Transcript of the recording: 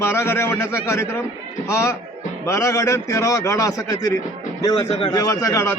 12 गाड्या ओढण्याचा कार्यक्रम हा 12 गाड्या 13वा गाडा असा काहीतरी देवाचा गाडा. देवाचा गाडा.